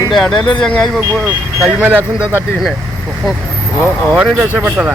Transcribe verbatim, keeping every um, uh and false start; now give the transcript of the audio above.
ഇതിന്റെ ഇടയിലൊരു ചങ്ങായി കൈമലാസം എന്താ തട്ടിക്കണേ, ഓന് രക്ഷപ്പെട്ടതാ.